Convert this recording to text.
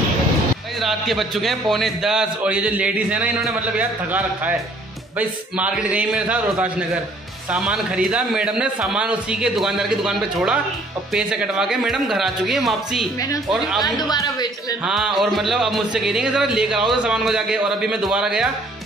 रात के बज चुके हैं 9:45 और ये जो लेडीज़ है ना, इन्होंने मतलब यार थका रखा है भाई। मार्केट गई मेरे साथ रोहतास नगर, सामान खरीदा मैडम ने, सामान उसी के दुकानदार की दुकान पे छोड़ा और पैसे कटवा के मैडम घर आ चुकी है वापसी। और अब दोबारा बेच लेना। हाँ, और मतलब अब मुझसे कह रही है जरा लेकर आओ तो सामान को जाके। और अभी मैं दोबारा गया।